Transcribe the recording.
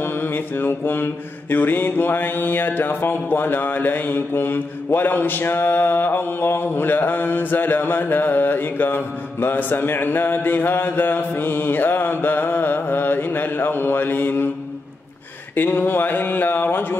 مثلكم يريد أن يتفضل عليكم ولو شاء الله لأنزل ملائكة ما سمعنا بهذا في آبائنا الأولين. إن هو إلا رجل.